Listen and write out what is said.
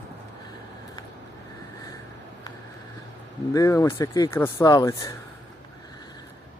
Дивимось, який красавець.